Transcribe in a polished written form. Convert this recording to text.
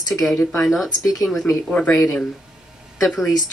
Investigated by not speaking with me or Braden. The police.